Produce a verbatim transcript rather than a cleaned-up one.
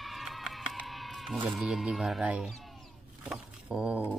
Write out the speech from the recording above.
जल्दी जल्दी भर रहा है ये। ओ।